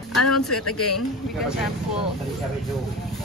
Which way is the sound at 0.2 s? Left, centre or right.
Left.